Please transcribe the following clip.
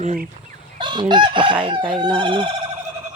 Ayun, pakain tayo ng ano.